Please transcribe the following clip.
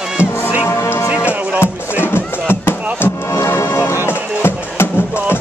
I mean, Zeke I would always say was tough-minded, like a bulldog.